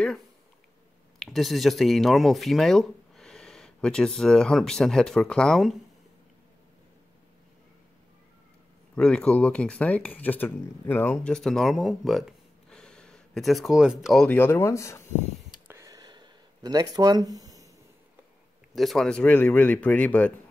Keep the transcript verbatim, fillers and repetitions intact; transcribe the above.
This is just a normal female, which is a hundred percent het for clown. Really cool looking snake, just a, you know, just a normal, but it's as cool as all the other ones. The next one, this one is really, really pretty, but